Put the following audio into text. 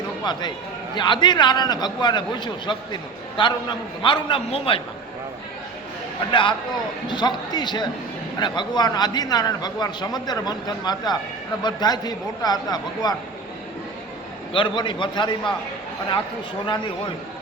રૂપમાં થઈ. જે આદિનારાયણ ભગવાને પૂછ્યું શક્તિનું, તારું નામ? મારું નામ મોમાઈમાં. એટલે આ તો શક્તિ છે. અને ભગવાન આદિનારાયણ ભગવાન સમુદ્ર મંથનમાં હતા અને બધાયથી મોટા હતા ભગવાન. ગર્ભની પથારીમાં અને આખું સોનાની હોય.